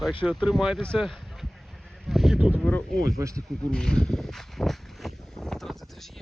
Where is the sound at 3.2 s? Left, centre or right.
Right.